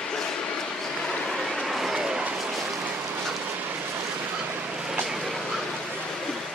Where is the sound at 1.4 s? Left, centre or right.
Centre.